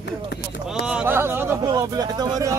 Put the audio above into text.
А, так надо было, блядь, говоря.